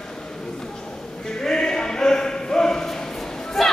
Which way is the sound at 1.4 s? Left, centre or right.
Centre.